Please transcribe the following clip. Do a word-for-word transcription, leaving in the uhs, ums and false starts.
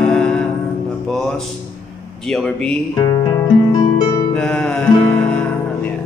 Tapos G over B. Yan.